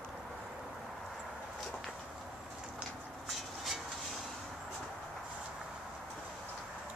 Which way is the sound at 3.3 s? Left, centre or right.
Centre.